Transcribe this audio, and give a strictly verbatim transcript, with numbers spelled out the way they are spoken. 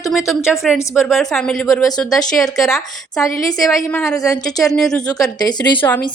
तुम्ही तुमच्या फ्रेंड्सबरोबर, फॅमिलीबरोबर सुद्धा शेअर करा. झालेली सेवा ही महाराजांच्या चरणी रुजू करते. श्री स्वामी.